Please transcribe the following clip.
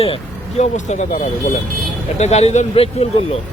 কি অবস্থাটা দাঁড়াবে বলেন? একটা গাড়ি দেন ব্রেক ফেল করলো।